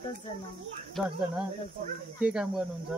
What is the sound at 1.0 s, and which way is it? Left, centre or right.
Speech, centre.